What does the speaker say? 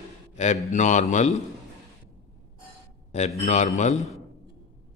Abnormal.